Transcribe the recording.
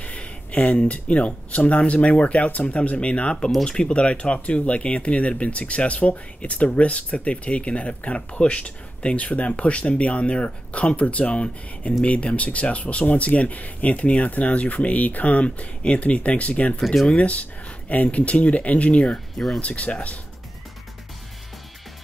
And, you know, sometimes it may work out, sometimes it may not, but most people that I talk to, like Anthony, that have been successful, it's the risks that they've taken that have kind of pushed things for them, pushed them beyond their comfort zone and made them successful. So once again, Anthony Attanasio from AECOM. Anthony, thanks again for doing this, and continue to engineer your own success.